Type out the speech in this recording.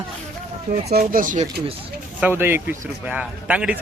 तो 1421. 1421 रुपये. हा, तांगडीच.